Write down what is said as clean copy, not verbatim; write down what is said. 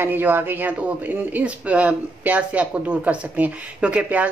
जो आ गई है तो वो इन प्याज से आपको दूर कर सकते हैं, क्योंकि प्याज।